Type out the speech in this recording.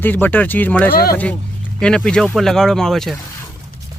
જ butter cheese મળે છે, પછી એને પીઝા ઉપર લગાડવામાં આવે છે.